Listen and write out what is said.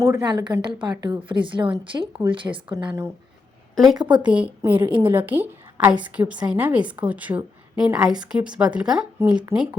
3-4 గంటల పాటు ఫ్రిడ్జ్లో ఉంచి కూల్ చేసుకున్నాను. లేకపోతే మీరు ఇందులోకి ఐస్ క్యూబ్స్ అయినా వేసుకోవచ్చు. నేను ఐస్ క్యూబ్స్ బదులుగా మిల్క్ని.